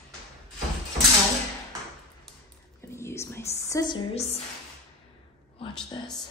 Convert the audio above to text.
Okay. I'm gonna use my scissors. Watch this.